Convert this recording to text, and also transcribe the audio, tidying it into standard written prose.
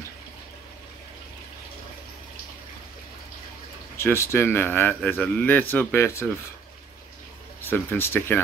Just in there, there's a little bit of something sticking